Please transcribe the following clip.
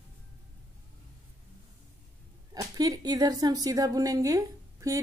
अब फिर इधर से हम सीधा बुनेंगे, फिर।